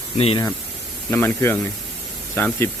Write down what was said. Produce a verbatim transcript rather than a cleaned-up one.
นี่นะครับ น้ำมันเครื่องนี่สามสิบ